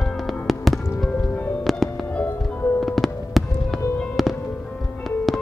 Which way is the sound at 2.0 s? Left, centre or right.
Left.